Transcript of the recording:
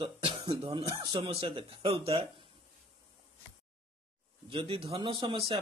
ଧନ ସମସ୍ୟା ଦେଖାଯାଉଥାଏ, ଯଦି ଧନ ସମସ୍ୟା।